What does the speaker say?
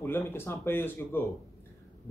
Που λέμε και σαν pay as you go.